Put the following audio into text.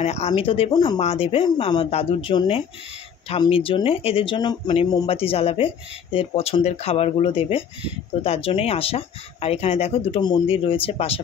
মানে আমি তো দেবো না, মা দেবে আমার দাদুর জন্যে, ঠাম্মির জন্যে, এদের জন্য মানে মোমবাতি জ্বালাবে, এদের পছন্দের খাবারগুলো দেবে, তো তার জন্যেই আসা। আর এখানে দেখো দুটো মন্দির রয়েছে।